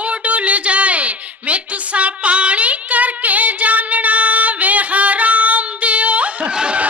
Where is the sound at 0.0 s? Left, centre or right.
Right.